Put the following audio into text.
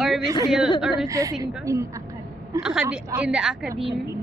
Are we still single? In academy. In the academy.